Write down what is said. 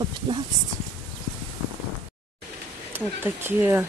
По 15. Вот такие.